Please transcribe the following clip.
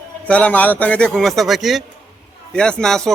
चला मग आता तंग देखू मस्तपैकी. यास ना.